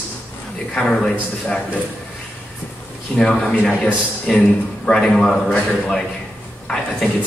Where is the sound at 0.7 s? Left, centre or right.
Centre.